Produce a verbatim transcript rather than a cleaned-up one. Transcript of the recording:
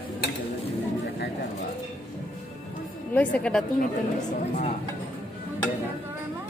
লইছে কেডা? তুমি তো লইছো।